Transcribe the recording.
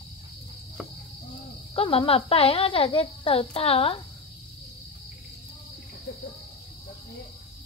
Koj mam mam pais chả ces tawm tas.